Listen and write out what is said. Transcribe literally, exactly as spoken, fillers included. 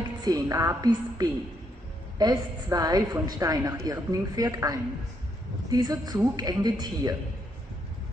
zehn A bis B. S zwei von Stainach-Irdning fährt ein. Dieser Zug endet hier.